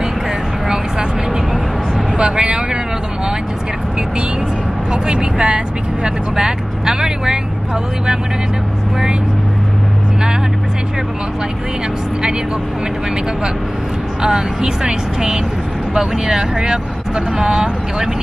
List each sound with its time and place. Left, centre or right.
2.1 s vehicle: right
4.9 s vehicle: right
6.3 s vehicle: centre
14.2 s speech: right